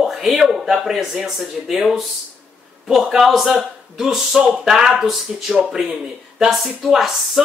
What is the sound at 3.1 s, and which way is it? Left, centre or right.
Speech, centre.